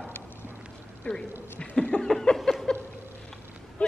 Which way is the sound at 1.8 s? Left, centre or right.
Left.